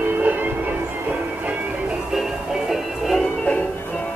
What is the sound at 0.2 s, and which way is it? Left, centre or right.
Music, right.